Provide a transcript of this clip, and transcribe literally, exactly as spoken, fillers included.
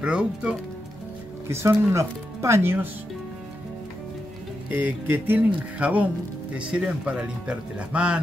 Producto que son unos paños eh, que tienen jabón, que sirven para limpiarte las manos.